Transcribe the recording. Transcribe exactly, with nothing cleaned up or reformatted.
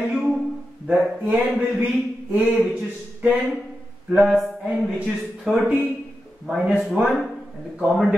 The A N will be A, which is ten, plus N, which is thirty, minus one, and the common